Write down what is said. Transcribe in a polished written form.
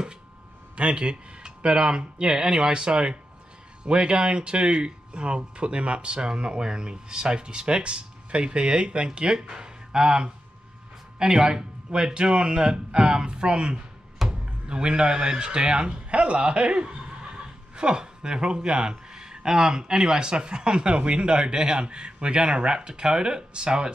Thank you. But yeah, anyway, so we're going to, I'll put them up so I'm not wearing me safety specs, PPE, thank you. Anyway, we're doing that from the window ledge down. Hello. Oh, they're all gone. Anyway, so from the window down, we're going to Raptor coat it so it